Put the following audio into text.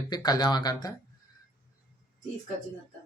చెప్పి కళ్యామాకంతా తీసుకొచ్చింది అత్త.